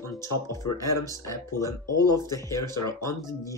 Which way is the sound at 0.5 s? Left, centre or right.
Left.